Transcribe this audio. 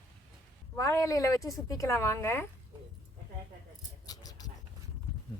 வாழை இலையில வச்சு சுற்றிக்கலாம் வாங்க.